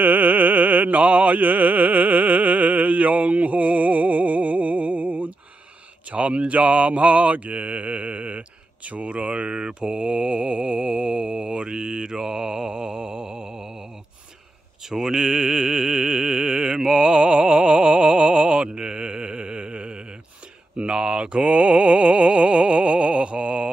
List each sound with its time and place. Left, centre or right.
0.0 s music: right
6.0 s mantra: right
9.6 s mantra: right; by 13.8 s centre
14.9 s music: centre; by 18.9 s right
18.9 s chant: right
20.7 s a sound: right